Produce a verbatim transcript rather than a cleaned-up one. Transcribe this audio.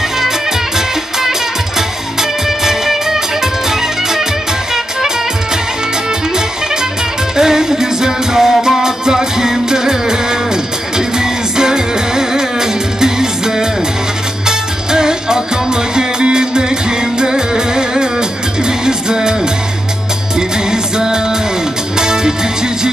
En güzel damat da kimde? Bizde, bizde. En akıllı gelin de kimde? Bizde, bizde. Küçücük.